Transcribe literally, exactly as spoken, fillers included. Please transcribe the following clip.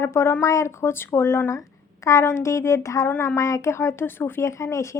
তারপরও মায়ার খোঁজ করলো না, কারণ দিদির ধারণা মায়াকে হয়তো সুফিয়া খান এসে।